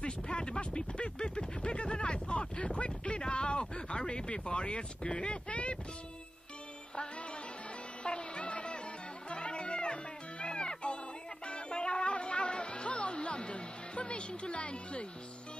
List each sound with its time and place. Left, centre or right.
0.0 s speech: left
8.0 s music: left